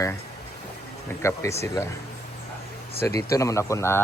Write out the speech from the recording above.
Nagkape sila. So dito naman ako na.